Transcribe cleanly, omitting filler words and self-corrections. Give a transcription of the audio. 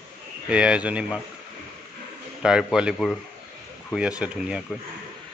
এয়া এজনী মাক, তাইৰ পোৱালিবোৰ শুই আছে ধুনীয়াকৈ।